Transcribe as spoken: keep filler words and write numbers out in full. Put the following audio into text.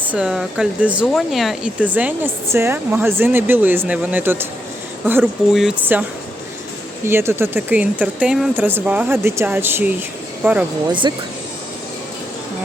Кальдезонія і Тезеніс — це магазини білизни. Вони тут групуються. Є тут отакий entertainment, розвага, дитячий паровозик.